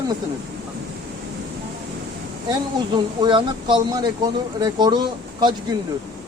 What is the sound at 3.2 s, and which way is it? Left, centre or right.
Speech, centre.